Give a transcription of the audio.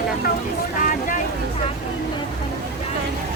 Lang this time.